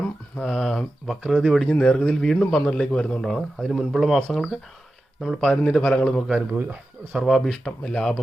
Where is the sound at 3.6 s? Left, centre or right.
Centre.